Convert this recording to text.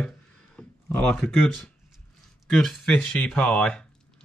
I like a good fishy pie.